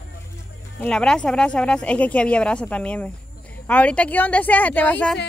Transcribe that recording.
En la brasa, brasa, brasa. Es que aquí había brasa también, ve. Ahorita aquí donde sea se te va a asar.